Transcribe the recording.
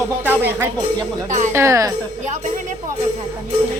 พวกเจ้าไปให้ปกเจี๊ยบหมดแล้ว ตาย เออ เดี๋ยวเอาไปให้แม่ปอกันค่ะตอนนี้